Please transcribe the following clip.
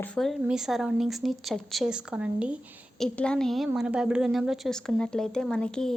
Careful, మీ సరౌండింగ్స్ని check చేసుకోనండి. ఇట్లానే మన బైబిల్ గ్రంథంలో చూసుకున్నట్లయితే మనకి.